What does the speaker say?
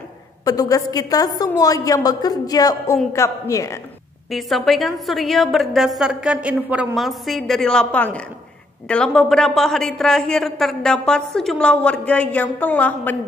Petugas kita semua yang bekerja, ungkapnya. Disampaikan Surya berdasarkan informasi dari lapangan. Dalam beberapa hari terakhir terdapat sejumlah warga yang telah